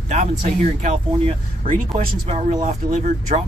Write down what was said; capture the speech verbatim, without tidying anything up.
Dive and Say here in California, or any questions about Real Life Delivered, drop